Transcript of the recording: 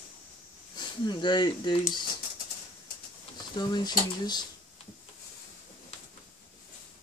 There's so many changes.